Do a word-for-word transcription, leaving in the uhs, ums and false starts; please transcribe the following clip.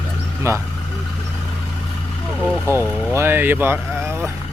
มา โอ้โหอย่าบอกเอา